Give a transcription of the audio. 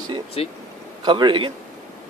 See? See? Cover it again.